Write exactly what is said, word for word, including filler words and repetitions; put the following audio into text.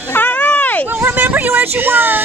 All right. We'll remember you as you were.